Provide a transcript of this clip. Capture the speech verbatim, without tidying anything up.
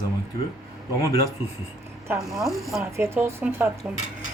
Zaman gibi. Ama biraz tuzsuz. Tamam. Afiyet olsun tatlım.